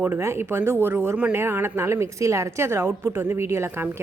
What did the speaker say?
போடுவேன். இப்போ வந்து ஒரு மணி நேரம் ஆனதுனால மிக்சியில் அரைச்சி அதில் அவுட்புட் வந்து வீடியோவில் காமிக்கிறேன்.